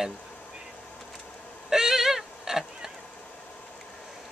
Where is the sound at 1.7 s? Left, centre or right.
Centre.